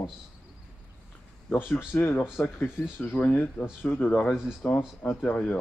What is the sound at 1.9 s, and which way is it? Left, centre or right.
Speech, left.